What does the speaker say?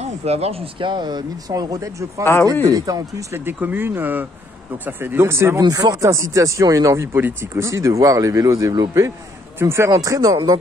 On peut avoir jusqu'à 1100 euros d'aide, je crois, avec l'aide de l'État en plus, l'aide des communes. Donc ça fait des Donc c'est une forte incitation et une envie politique aussi de voir les vélos se développer. Tu me fais rentrer dans